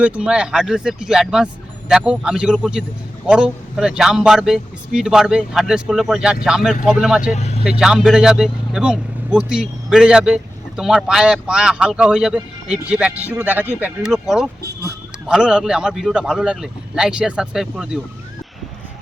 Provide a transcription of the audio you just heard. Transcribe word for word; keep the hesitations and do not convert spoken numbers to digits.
তোমরা হার্ডলসের কিছু অ্যাডভান্স দেখো, আমি যেগুলো করছি করো, তাহলে জাম্প বাড়বে, স্পিড বাড়বে। হার্ডলস করলে পরে যার জাম্পের প্রবলেম আছে সেই জাম্প বেড়ে যাবে এবং গতি বেড়ে যাবে, তোমার পায়ে পা হালকা হয়ে যাবে। এই যে প্র্যাকটিসগুলো দেখাচ্ছি, ওই প্র্যাকটিসগুলো করো। ভালো লাগলে, আমার ভিডিওটা ভালো লাগলে like, share, subscribe করে দিও।